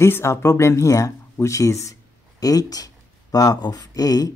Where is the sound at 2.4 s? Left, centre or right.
Left.